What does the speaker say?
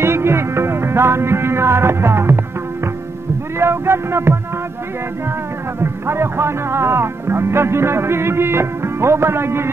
ځان دې کناره کا، دریو ګډ نه پناه کېږي، هرې خوا نه ډزونه کېږي او به لګي.